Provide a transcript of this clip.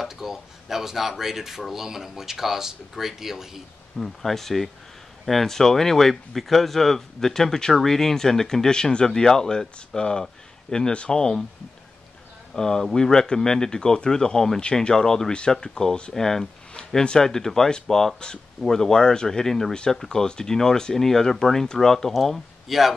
That was not rated for aluminum, which caused a great deal of heat. I see. And so anyway, because of the temperature readings and the conditions of the outlets in this home, we recommended to go through the home and change out all the receptacles. And inside the device box where the wires are hitting the receptacles, did you notice any other burning throughout the home? Yeah,